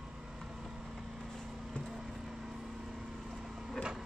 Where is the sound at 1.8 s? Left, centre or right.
Centre.